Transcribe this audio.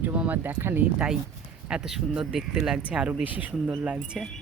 মামার দেখা নেই, তাই এত সুন্দর দেখতে লাগছে, আরও বেশি সুন্দর লাগছে।